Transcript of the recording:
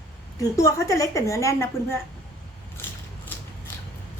ถึงตัวเขาจะเล็กแต่เนื้อแน่นนะเพื่อนๆ